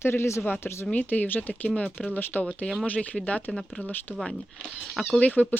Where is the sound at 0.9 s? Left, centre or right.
Left.